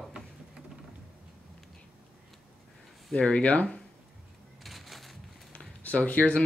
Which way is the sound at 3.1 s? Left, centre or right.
Centre.